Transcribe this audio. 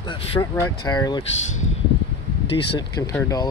That front right tire looks decent compared to all